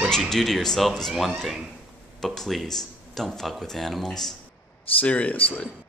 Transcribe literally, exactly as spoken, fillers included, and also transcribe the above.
What you do to yourself is one thing, but please, don't fuck with animals. Seriously.